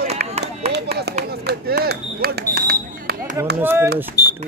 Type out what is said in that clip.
2 plus bonus बेटे। Bonus plus 2।